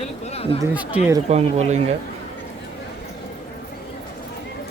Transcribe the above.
திருஷ்டி இருப்பாங்க போல இங்கே.